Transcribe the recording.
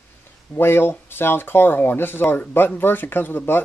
Whale Sounds Car Horn. This is our button version. It comes with a button.